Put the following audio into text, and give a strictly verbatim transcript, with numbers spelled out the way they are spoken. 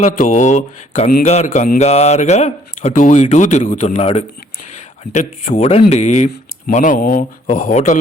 కంగారు కంగారుగా అటూ ఇటూ తిరుగుతున్నాడు. అంటే చూడండి, మనం హోటల్.